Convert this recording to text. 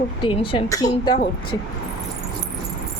খুব টেনশন, চিন্তা হচ্ছে।